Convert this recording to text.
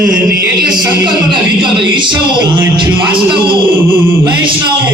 એટલે સંકલ્પ અને વિકલ્પ, ઈચ્છાઓ, વાસનાઓ, મહેશનાઓ.